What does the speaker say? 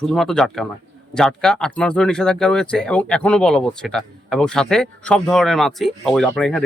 শুধুমাত্র জাটকা নয়, জাটকা 8 মাস ধরে নিষেধাজ্ঞা রয়েছে এবং এখনও বলবৎ সেটা, এবং সাথে সব ধরনের মাছই অবৈধ। আপনারা এখানে।